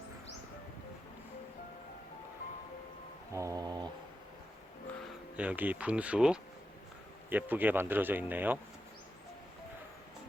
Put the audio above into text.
여기 분수 예쁘게 만들어져 있네요.